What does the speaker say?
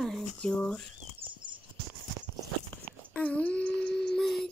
Mayor. Aún.